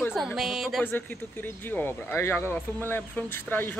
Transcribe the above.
Encomenda. Outra coisa que tu queria de obra. Aí agora foi me lembro, foi me distrair.